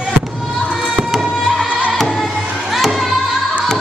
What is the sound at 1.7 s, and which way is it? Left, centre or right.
Music, right.